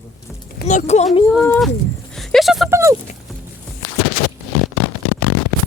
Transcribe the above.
На камінь. Я щас упаду.